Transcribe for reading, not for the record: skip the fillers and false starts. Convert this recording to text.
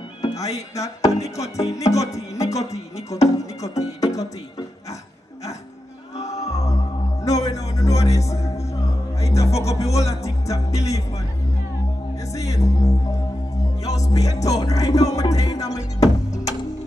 I eat that nicotine, nicotine, nicotine, nicotine, nicotine, nicotine. Ah, ah. No, we no, no, know this. I eat a fuck up your whole of TikTok, believe man. You see it? Yo, Spain Town right now, I'm telling them.